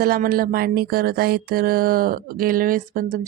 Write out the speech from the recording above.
चला म्हणलं मांडणी करत आहे तर गेल्या वेळेस पण तुमच्या.